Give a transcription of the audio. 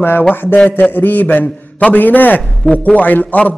واحدة تقريبا. طب هناك وقوع الأرض.